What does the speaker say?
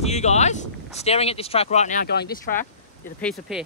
You guys staring at this track right now going, this track is a piece of piss.